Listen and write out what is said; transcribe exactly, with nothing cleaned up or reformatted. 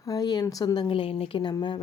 Hi என் சொந்தங்களே, இன்றைக்கி நம்ம.